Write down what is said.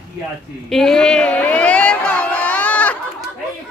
কি আছে? এ বাবা।